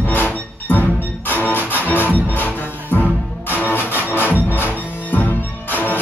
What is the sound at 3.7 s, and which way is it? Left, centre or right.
Music, left.